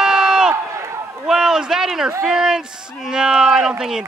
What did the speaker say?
Well, is that interference? No, I don't think he